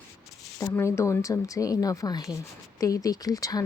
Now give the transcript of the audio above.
त्यामुळे 2 चमचे इनफ आहे. ते देखील छान.